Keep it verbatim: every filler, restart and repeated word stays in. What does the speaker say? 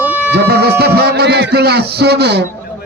जबरदस्त फॉर्म मध्ये असलेला सोनू.